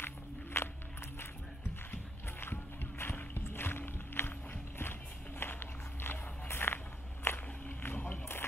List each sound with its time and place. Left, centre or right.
0.0 s walk: left
2.4 s music: left
5.4 s a sound: left